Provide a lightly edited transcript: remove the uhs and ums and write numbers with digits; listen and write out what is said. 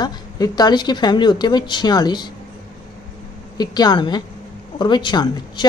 41 की फैमिली होती है भाई 46, 91 और भाई 96।